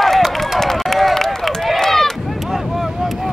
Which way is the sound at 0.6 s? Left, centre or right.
Centre.